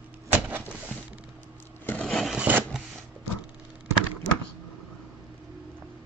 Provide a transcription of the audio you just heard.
Oops.